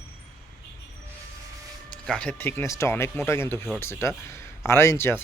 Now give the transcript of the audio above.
কাঠের থিকনেসটা অনেক মোটা কিন্তু ভিউয়ার্স, এটা 2.5 ইঞ্চি আছে।